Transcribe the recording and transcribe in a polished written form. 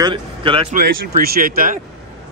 Good explanation. Appreciate that.